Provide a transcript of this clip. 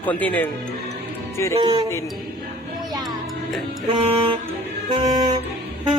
คนที่หนึ่ง ชื่อเด็กหญิงติน ผู้ยา